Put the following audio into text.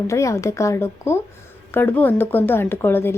ಯಾವುದೇ ಕಾರಣಕ್ಕೂ ಕಡುಬು ಒಂದಕ್ಕೊಂದು ಅಂಟ್ಕೊಳ್ಳೋದಿಲ್ಲ.